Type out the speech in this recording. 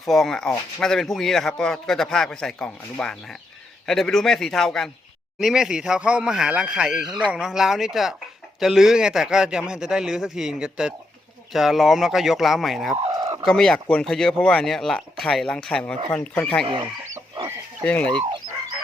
ฟองอะออกน่าจะเป็นพรุ่งนี้แหละครับ ก็จะพากไปใส่กล่องอนุบาลนะฮะแล้วเดี๋ยวไปดูแม่สีเทากัน นี่แม่สีเทาเข้ามาหารังไข่เองข้างนอกเนาะราวนี้จะลื้อไงแต่ก็ยังไม่ทันจะได้ลื้อสักทีจะล้อมแล้วก็ยกล้าวใหม่นะครับ ก็ไม่อยากกวนเขาเยอะเพราะว่าอันเนี้ยละไข่รังไข่มันค่อนข้างเอียง ก็ยังเหลืออีก